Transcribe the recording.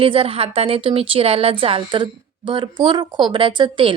जर हाताने तुम्ही चिरायला जाल तर भरपूर खोबऱ्याचं तेल.